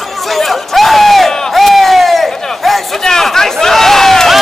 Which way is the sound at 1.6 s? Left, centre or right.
Centre.